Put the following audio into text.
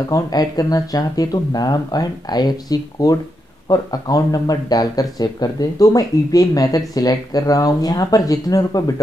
Account add करना चाहते हैं तो नाम and IFSC code और अकाउंट नंबर डालकर सेव कर दे। तो मैं UPI method select कर रहा हूँ। यहाँ पर जितने रुपए विड्रॉ।